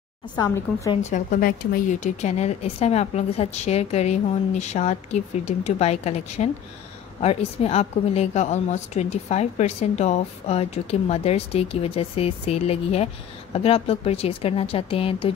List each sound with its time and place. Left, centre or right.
0.7 s a woman's voice: centre
1.1 s a woman's voice: left